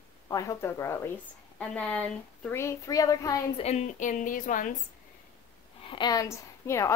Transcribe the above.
Well, I hope they'll grow at least. And then three other kinds in these ones. And, you know,